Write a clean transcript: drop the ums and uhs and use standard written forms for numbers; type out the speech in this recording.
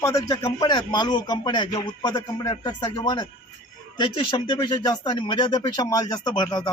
उत्पादक ज्या कंपन्या आहेत, मालवाहू कंपन्या आहेत, ज्या उत्पादक कंपन्या, ट्रकसारखे वाहन आहेत, त्याची क्षमतेपेक्षा जास्त आणि मर्यादेपेक्षा माल जास्त भरला जातो.